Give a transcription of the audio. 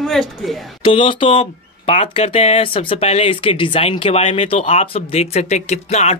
Waste किया। तो दोस्तों बात करते हैं सबसे पहले इसके डिज़ाइन के बारे में। तो आप सब देख सकते हैं कितना।